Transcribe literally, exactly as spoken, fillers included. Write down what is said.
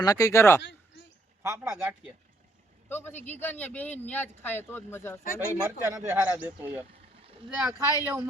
નક્કી કરો. ફાફડા ગાંઠિયા. તો પછી ગીગાનિયા બેહીન ન્યા જ ખાય તો જ મજા આવશે. કઈ મરચા નથી હારા દેતો યાર. લે આ ખાઈ લેવું.